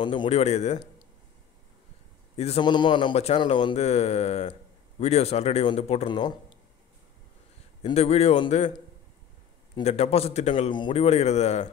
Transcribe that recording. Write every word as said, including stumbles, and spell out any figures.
வந்து முடிவடையுது. இது சம்மந்தமாக நம்ம சேனலில் வந்து வீடியோஸ் ஆல்ரெடி வந்து போட்டிருந்தோம். இந்த வீடியோ வந்து இந்த டெபாசிட் திட்டங்கள் முடிவடைகிறத.